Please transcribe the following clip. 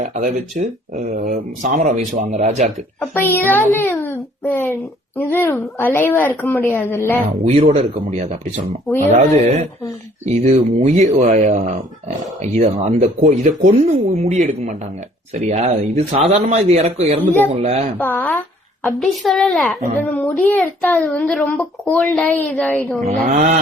அதை வச்சு சாமரம் வீசுவாங்க ராஜாக்கு. அப்ப இதால இது அலைவா இருக்க முடியாதுல்ல? உயிரோட இருக்க முடியாது அப்படி சொல்லணும். அதாவது இது இத கொன்னு முடி எடுக்க மாட்டாங்க, சரியா? இது சாதாரணமா இது இறந்து போகும்ல. அப்பா, அப்படி சொல்லல. அதோட முடிய எடுத்தா அது வந்து ரொம்ப கோல்டாயி இதாயிடும்ல.